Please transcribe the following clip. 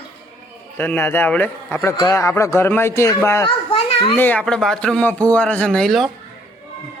તને નાતા આવડે? આપણે ઘરમાં તે નહીં, આપણે બાથરૂમમાં ફુવારા છે, નહીં લો.